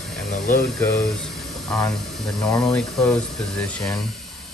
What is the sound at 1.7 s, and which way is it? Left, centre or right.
Speech, centre.